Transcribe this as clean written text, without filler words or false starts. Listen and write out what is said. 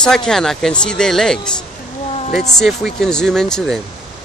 I can. I can see their legs. Wow. Let's see if we can zoom into them.